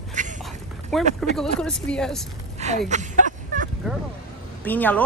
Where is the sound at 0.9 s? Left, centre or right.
Centre.